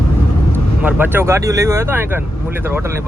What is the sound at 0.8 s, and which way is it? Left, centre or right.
Speech, centre.